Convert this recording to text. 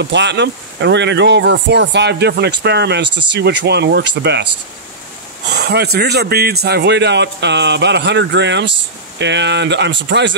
The platinum, and we're going to go over 4 or 5 different experiments to see which one works the best. All right, so here's our beads. I've weighed out about 100 grams, and I'm surprised.